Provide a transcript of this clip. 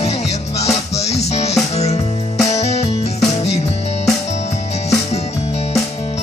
In my basement room with the needle and the screw.